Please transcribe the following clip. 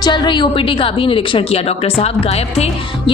चल रही ओपीडी का भी निरीक्षण किया। डॉक्टर साहब गायब थे।